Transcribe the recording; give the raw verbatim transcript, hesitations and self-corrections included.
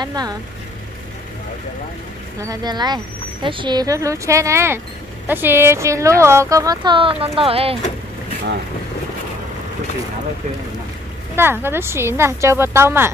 Mà là hai đứa lại cái gì lúc lúc chết nè, cái gì chỉ lúc có mất thôi non đỏ ấy. À, cái gì hả nó chơi nè. Nè, cái gì nè, chơi vào tao mà.